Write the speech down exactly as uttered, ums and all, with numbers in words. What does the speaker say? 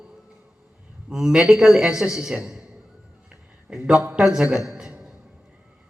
Medical association, doctor Jagat.